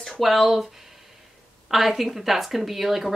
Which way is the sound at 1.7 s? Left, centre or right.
Centre.